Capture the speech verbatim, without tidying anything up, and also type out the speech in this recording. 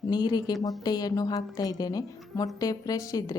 ನೀರಿಗೆ ಮೊಟ್ಟೆಯನ್ನು ಹಾಕ್ತಾ ಇದ್ದೇನೆ. ಮೊಟ್ಟೆ ಫ್ರೆಶ್ ಇದ್ದರೆ.